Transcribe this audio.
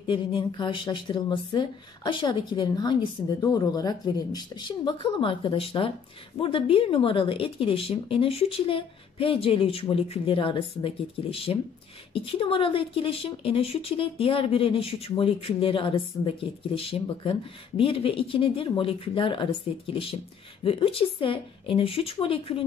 Karşılaştırılması aşağıdakilerin hangisinde doğru olarak verilmiştir? Şimdi bakalım arkadaşlar. Burada 1 numaralı etkileşim NH3 ile PCl3 molekülleri arasındaki etkileşim. 2 numaralı etkileşim NH3 ile diğer bir NH3 molekülleri arasındaki etkileşim. Bakın 1 ve 2 nedir? Moleküller arası etkileşim. Ve 3 ise NH3 molekülünün